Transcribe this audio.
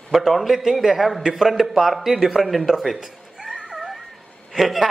But only thing, they have different party, different interfaith.